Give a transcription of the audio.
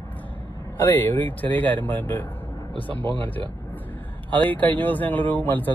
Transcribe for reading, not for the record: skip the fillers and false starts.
അതെ, ഒരു ചെറിയ കാര്യം പറഞ്ഞിട്ട് ഒരു സംഭവം കാണിച്ചതാണ്. അത് ഈ കഴിഞ്ഞ ദിവസം ഞങ്ങളൊരു മത്സരം.